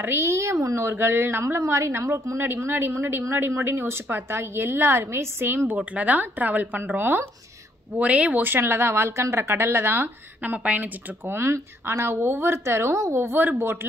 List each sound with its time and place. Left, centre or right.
0.0 s speech: right
0.3 s speech: right
0.8 s speech: right
1.6 s a woman's voice: right
5.7 s speech: right
8.4 s a woman's voice: right
10.4 s speech: right
11.2 s a woman's voice: right
13.4 s speech: right